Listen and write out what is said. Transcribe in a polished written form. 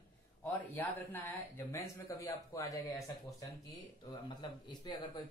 और याद रखना है, जब मेंस में कभी आपको आ जाएगा ऐसा क्वेश्चन कि तो मतलब इस पे अगर कोई